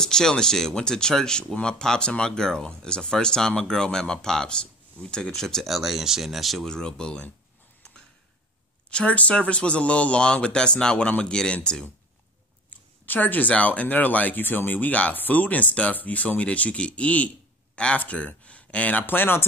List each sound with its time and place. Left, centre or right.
0.0 s speech: centre
6.6 s speech: centre
8.9 s speech: left
12.6 s speech: left
19.0 s speech: left